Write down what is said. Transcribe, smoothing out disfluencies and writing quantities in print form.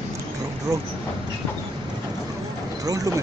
Rong, rong. Rong hlum.